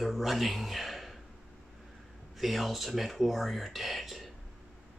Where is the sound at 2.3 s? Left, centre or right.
Centre.